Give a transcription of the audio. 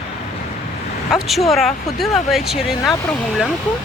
А вчора ходила ввечері на прогулянку.